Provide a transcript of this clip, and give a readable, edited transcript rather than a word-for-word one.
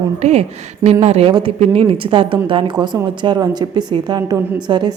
ఉంటే నిన్న రేవతి పిన్ని నిశ్చితార్థం దానికోసం వచ్చారు అని చెప్పి సీత అంటూ ఉంటుంది. సరే.